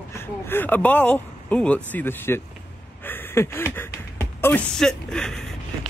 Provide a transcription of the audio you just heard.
A ball. Ooh, let's see this shit. Oh shit.